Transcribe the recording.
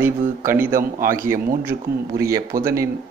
அறிவு, கணிதம் ஆகிய மூன்றுக்கும் உரிய புதனின்